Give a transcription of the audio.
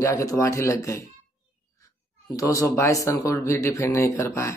India की तो वाटी लग गई, 222 रन को भी डिफेंड नहीं कर पाए।